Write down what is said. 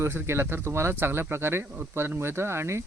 व्यवस्थित केला तर तुम्हाला चांगल्या प्रकारे उत्पादन मिळतं आणि.